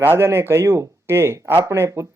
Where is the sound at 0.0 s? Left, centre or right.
Right.